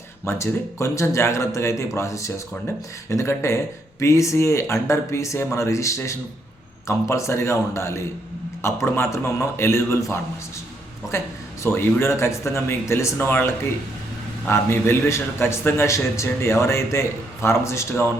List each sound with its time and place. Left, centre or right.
0.3 s a man's voice: left
11.1 s a man's voice: left
13.1 s speech: left
14.4 s a man's voice: left